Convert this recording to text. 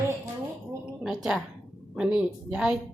ทางนี้นี่นี่ มาจ้ะมานี่ยาย